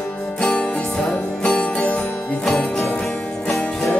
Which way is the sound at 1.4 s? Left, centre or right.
Centre.